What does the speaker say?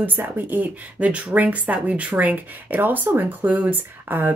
That we eat, the drinks that we drink. It also includes